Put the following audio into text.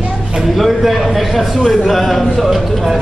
אני לא יודע איך עשו את זה.